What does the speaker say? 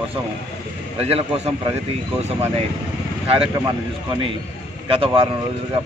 కోసం, ప్రజల కోసం, ప్రగతి కోసం అనే కార్యక్రమాన్ని తీసుకొని గత వారం రోజులుగా.